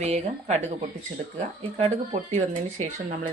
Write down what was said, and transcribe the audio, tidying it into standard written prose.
വേഗം കടുക് പൊട്ടിച്ചെടുക്കുക. ഈ കടുക് പൊട്ടി വന്നതിന് ശേഷം നമ്മൾ